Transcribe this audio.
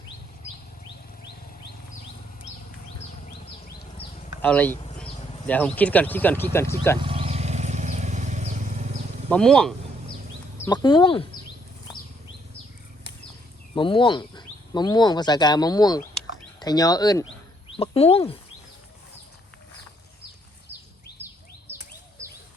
เอาอะไรอีก เดี๋ยวผมคิดก่อน คิดก่อน คิดก่อน คิดก่อน มะม่วง มะม่วง มะม่วง มะม่วง ภาษากลางมะม่วง ไทยอเอิ้นมะม่วง